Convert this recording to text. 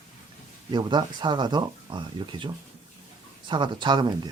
얘보다 4가 더, 이렇게죠. 4가 더 작으면 돼요.